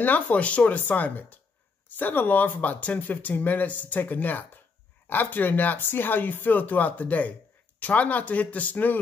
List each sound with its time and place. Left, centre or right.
0.0 s speech: left